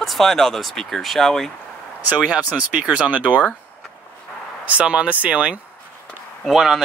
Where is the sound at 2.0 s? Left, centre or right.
Right.